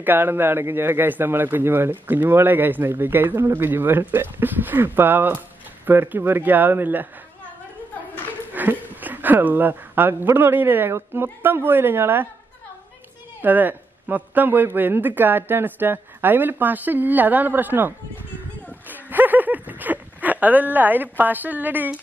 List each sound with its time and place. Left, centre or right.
0.0 s a man's voice: right
8.5 s a man's voice: right
13.4 s a man's voice: right
18.9 s a sound: right